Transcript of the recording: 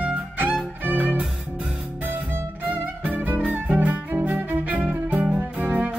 (no speech)